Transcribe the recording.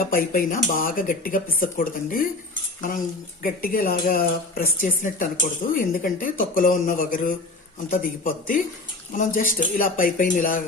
పై పైన బాగా గట్టిగా పిసకూడదండి. మనం గట్టిగా ఇలాగా ప్రెస్ చేసినట్టు అనకూడదు, ఎందుకంటే తొక్కలో ఉన్న వగరు అంతా దిగిపోద్ది. మనం జస్ట్ ఇలా పై పైన ఇలా.